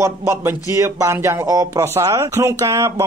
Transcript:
ត្តបទបញ្ជាបានយ៉ាងល្អប្រសើរក្នុងការ